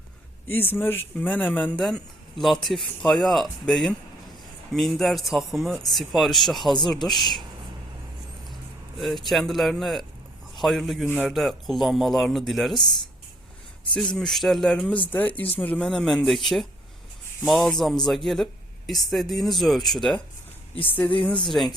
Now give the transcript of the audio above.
İzmir Menemen'den Latif Kaya Bey'in minder takımı siparişi hazırdır. Kendilerine hayırlı günlerde kullanmalarını dileriz. Siz müşterilerimiz de İzmir Menemen'deki mağazamıza gelip istediğiniz ölçüde, istediğiniz renk.